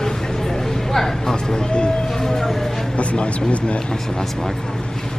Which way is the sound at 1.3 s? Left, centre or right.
Left.